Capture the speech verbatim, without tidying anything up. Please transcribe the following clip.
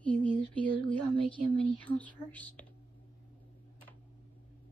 You use because we are making a mini house first.